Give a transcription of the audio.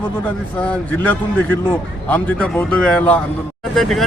आणि जिल्ह्यातून देखील लोक आमच्या त्या बौद्धविहाराला आंदोलन त्या ठिकाणी.